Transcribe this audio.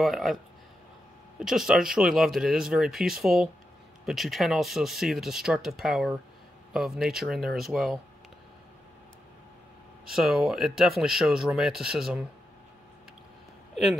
I just really loved it. It is very peaceful, but you can also see the destructive power of nature in there as well. So it definitely shows romanticism in